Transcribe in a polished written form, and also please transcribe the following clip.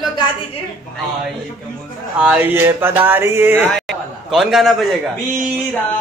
लोग गा दीजिए। आइए पधारिए। कौन गाना बजेगा?